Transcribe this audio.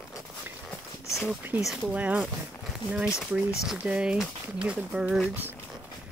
So peaceful out. Nice breeze today. You can hear the birds.